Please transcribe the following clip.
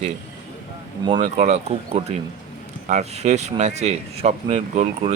মনে করা খুব কঠিন। আর শেষ ম্যাচে স্বপ্নের গোল করে।